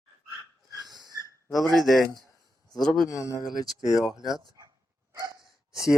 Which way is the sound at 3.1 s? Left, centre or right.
Left.